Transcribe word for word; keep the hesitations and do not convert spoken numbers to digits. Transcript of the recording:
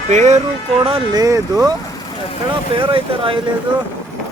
పేరు కూడా లేదు, ఎక్కడ పేరు అయితే రాయలేదు.